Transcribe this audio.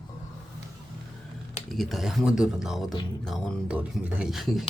이게 다이아몬드로 나오는 돌입니다. 이게.